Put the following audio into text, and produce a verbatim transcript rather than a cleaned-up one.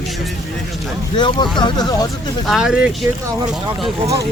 যে অবস্থা হইতেছে হজরত। আরে কে তো আমার।